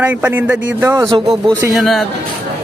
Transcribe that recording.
Maraming paninda dito. So ubusin nyo na.